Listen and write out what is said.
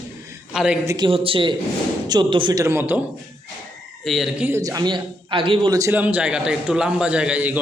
আর একদিকে হচ্ছে 14 ফিটের মতো। এই আর কি। আমি আগেই বলেছিলাম জায়গাটা একটু লম্বা জায়গায় এই।